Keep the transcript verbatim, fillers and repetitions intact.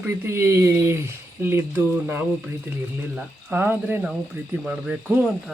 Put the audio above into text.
ಪ್ರೀತಿ ಇಲ್ಲಿದ್ದು ನಾವು ಪ್ರೀತಿಲಿ ಇರಲಿಲ್ಲ, ಆದರೆ ನಾವು ಪ್ರೀತಿ ಮಾಡಬೇಕು ಅಂತ.